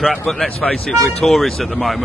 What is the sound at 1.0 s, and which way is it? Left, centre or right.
Speech, centre.